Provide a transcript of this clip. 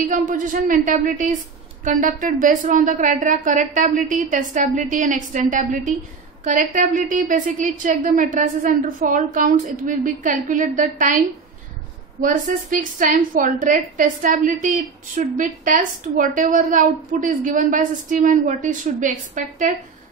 Decomposition maintainability is conducted based on the criteria correctability, testability and extendability. Correctability basically check the matrices under fault counts. It will be calculate the time versus fixed time fault rate. Testability, it should be test whatever the output is given by system and what is should be expected.